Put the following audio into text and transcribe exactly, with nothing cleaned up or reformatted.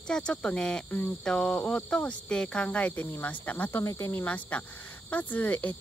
じゃあちょっとね、うんと、を通して考えてみました。まとめてみました。まず、えっ